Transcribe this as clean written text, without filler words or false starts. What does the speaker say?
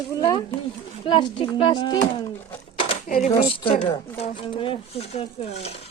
এগুলা plastic plastic এর 20 টাকা। 10 টাকা।